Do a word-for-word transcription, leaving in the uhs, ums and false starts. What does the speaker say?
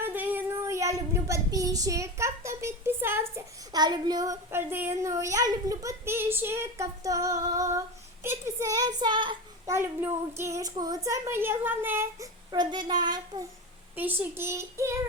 Родину, я люблю подписчиков, хто підписався. Я люблю родину, я люблю подписчиков, хто підписався. Я люблю кішку, це моє головне. Родина, подписчики і.